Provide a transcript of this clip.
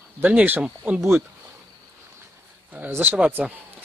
В дальнейшем он будет зашиваться.